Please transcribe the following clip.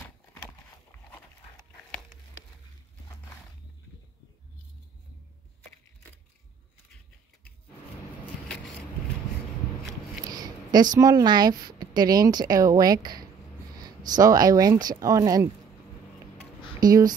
The small knife didn't work, so I went on and used